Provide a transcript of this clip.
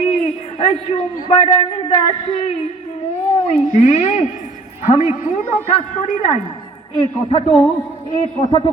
চুম্পারানি দাসী মুই। কি? আমি কোনো কাজ করি নাই? এ কথা তো।